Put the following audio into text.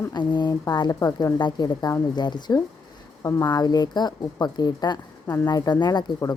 ഇനി പാലപ്പമൊക്കെ ഉണ്ടാക്കിയെടുക്കാമെന്ന് വിചാരിച്ചു. അപ്പം മാവിലേക്ക് ഉപ്പൊക്കെ ഇട്ട് നന്നായിട്ടൊന്ന് ഇളക്കി കൊടുക്കും.